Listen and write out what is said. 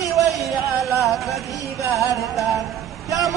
वैऱ्याला कधी गाडता त्या.